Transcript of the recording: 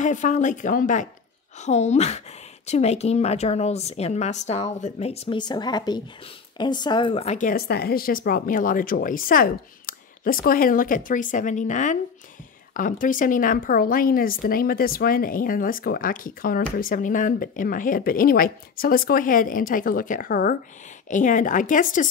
I have finally gone back home to making my journals in my style that makes me so happy. And so I guess that has just brought me a lot of joy. So let's go ahead and look at 379. 379 Pearl Lane is the name of this one. And let's go, I keep calling her 379 but in my head. But anyway, so let's go ahead and take a look at her. And I guess to